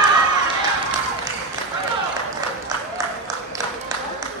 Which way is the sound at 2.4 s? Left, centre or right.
Centre.